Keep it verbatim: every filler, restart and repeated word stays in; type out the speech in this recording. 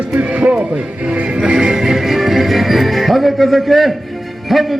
Підхопить. Ану, козаки, ану.